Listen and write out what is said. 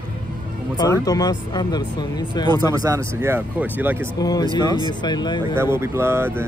One more time. Paul Thomas Anderson. Paul Thomas Anderson, yeah, of course. You like his films? Yes, I like Like There Will Be Blood.